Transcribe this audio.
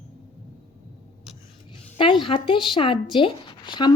তাই হাতের সাহায্যে।